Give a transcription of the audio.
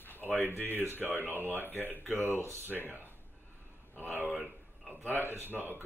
Ideas going on, like get a girl singer. And I went, that is not a good